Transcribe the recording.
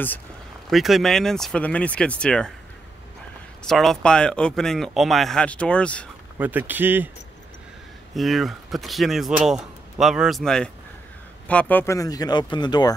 Weekly maintenance for the mini skid steer. Start off by opening all my hatch doors with the key. You put the key in these little levers and they pop open and you can open the door.